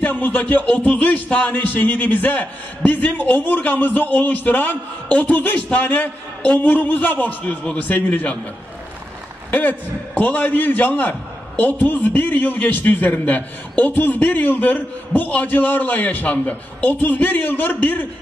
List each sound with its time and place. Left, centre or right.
0.0 s a man's voice: left
9.5 s a man's voice: left